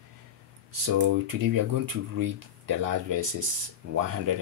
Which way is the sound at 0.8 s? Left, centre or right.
Right.